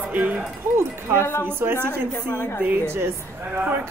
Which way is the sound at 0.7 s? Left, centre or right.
Right.